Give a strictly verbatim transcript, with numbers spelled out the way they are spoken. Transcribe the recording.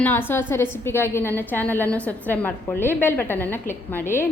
ನನ್ನ ಹೊಸ ಹೊಸ ರೆಸಿಪಿಗಾಗಿ ನನ್ನ ಚಾನಲನ್ನು ಸಬ್ಸ್ಕ್ರೈಬ್ ಮಾಡಿಕೊಳ್ಳಿ, ಬೆಲ್ ಬಟನನ್ನು ಕ್ಲಿಕ್ ಮಾಡಿ.